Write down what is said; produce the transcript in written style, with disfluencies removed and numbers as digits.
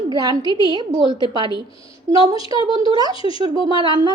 Guarantee দিয়ে বলতে পারি। নমস্কার বন্ধুরা, শ্বশুর বৌমা রান্না।